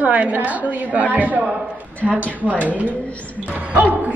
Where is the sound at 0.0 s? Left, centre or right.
Right.